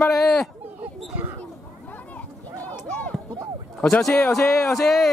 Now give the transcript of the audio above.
張れ。惜しい惜しい惜しい惜しい。